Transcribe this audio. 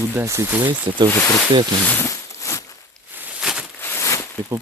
10 листя, це вже притиснено. І